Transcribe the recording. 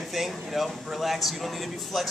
Thing, you know, relax. You don't need to be flexing.